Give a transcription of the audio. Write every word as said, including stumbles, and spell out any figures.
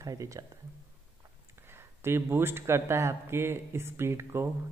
दिखाई दे जाता है। तो ये बूस्ट करता है आपके स्पीड को।